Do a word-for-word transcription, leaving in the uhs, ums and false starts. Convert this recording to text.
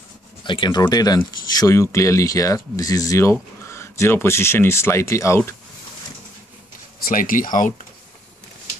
I can rotate and show you clearly here. This is zero. Zero position is slightly out, slightly out.